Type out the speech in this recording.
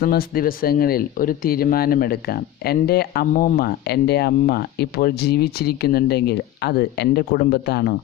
Christmas ദിവസങ്ങളിൽ ഒരു തീരുമാനമെടുക്കാം. എന്റെ അമ്മൂമ്മ, എന്റെ അമ്മ ഇപ്പോൾ ജീവിച്ചിരിക്കുന്നുണ്ടെങ്കിൽ അത് എന്റെ കുടുംബത്താണോ?